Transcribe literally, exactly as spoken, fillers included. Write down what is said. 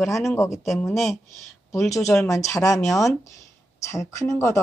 하는 거기 때문에 물 조절만 잘하면 잘 크는 거더라고요.